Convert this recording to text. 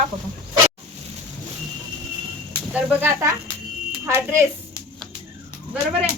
दाखवतो. तर बघा आता हा ड्रेस, बरोबर आहे.